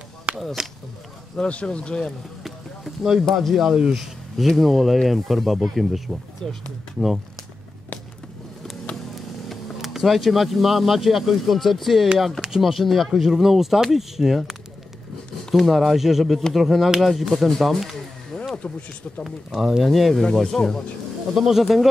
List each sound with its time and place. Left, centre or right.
0.3 s a sound: right
1.3 s speech: left
2.4 s a sound: centre
3.3 s speech: centre
6.4 s speech: centre
9.1 s speech: centre
18.6 s speech: left
19.2 s speech: centre
21.4 s speech: centre